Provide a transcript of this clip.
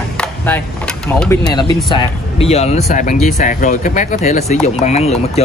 Đây, mẫu pin này là pin sạc, bây giờ nó xài bằng dây sạc rồi, các bác có thể là sử dụng bằng năng lượng mặt trời.